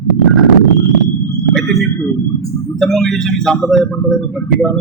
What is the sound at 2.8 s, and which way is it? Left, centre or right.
Speech, centre.